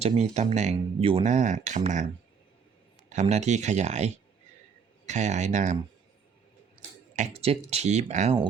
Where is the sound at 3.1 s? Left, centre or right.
Right.